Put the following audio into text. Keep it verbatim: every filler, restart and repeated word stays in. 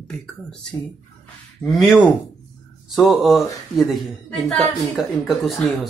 बेकार सी म्यू। सो uh, ये देखिए इनका इनका इनका कुछ नहीं हो।